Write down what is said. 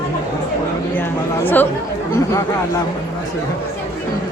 Yeah. Malalim. So, Nakakaalam ang nasa.